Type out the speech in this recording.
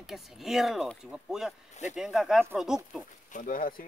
Que seguirlo, si puya, le tienen que sacar producto. Cuando es así.